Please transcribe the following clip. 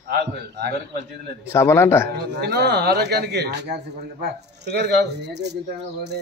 సభలంట. ఆరోగ్యానికి షుగర్ కాదు.